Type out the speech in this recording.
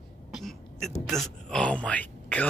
This, oh my god.